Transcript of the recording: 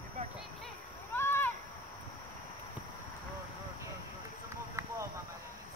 Get back. Good, good, good, good. To move the ball, my man.